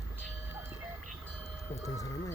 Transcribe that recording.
어떤 사람은.